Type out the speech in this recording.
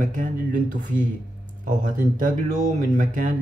المكان اللي انتوا فيه، أو هتنتقلوا من مكان.